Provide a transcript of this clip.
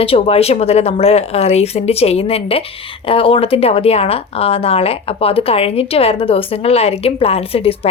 ചൊവ്വാഴ്ച മുതൽ നമ്മൾ റീസെൻഡ് ചെയ്യുന്നുണ്ട്. ഓണത്തിന്റെ അവധിയാണ് നാളെ. അപ്പോൾ അത് കഴിഞ്ഞിട്ട് വരുന്ന ദിവസങ്ങളിലായിരിക്കും പ്ലാന്റ്സ്.